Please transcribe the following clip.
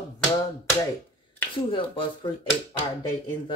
The day to help us create our day in the